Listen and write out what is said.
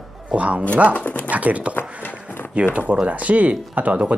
ご飯が炊けるというところだし、あとはどこ